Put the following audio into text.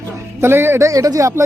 তাহলে এটা যে অ্যাপ্লাই।